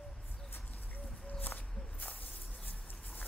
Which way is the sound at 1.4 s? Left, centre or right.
Left.